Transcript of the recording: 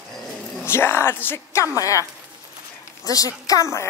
Ja, het is een camera. Het is een camera.